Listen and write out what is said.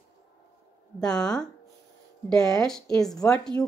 The dash is what you